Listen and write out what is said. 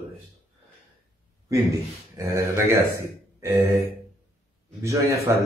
Resto. Quindi ragazzi, bisogna fare.